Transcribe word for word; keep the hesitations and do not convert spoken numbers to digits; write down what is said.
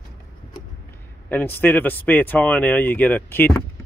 And instead of a spare tyre now, you get a kit.